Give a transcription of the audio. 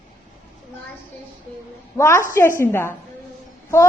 Wash చేసిందా?